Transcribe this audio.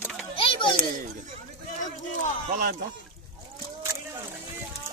এই বল।